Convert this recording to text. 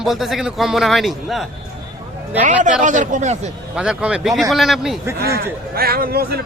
বলতেছে কিন্তু কম মনে হয়নি। না। 1 লাখ 13। বাজার কমে আছে। বাজার কমে। বিক্রি করলেন আপনি? বিক্রি হয়েছে। ভাই, আমার।